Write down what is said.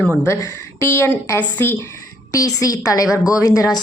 முன்பு TNSCTC தலைவர் கோவிந்தராஜ்.